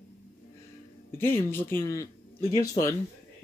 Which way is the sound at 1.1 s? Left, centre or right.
Centre.